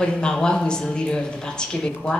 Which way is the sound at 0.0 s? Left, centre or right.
Centre.